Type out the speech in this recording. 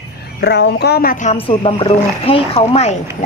เราก็มาทำสูตรบำรุงให้เขาใหม่